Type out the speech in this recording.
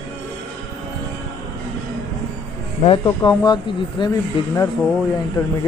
मैं तो कहूँगा कि जितने भी बिगनर्स हो या इंटरमीडिएट।